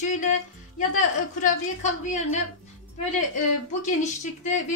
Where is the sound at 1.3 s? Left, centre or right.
Left.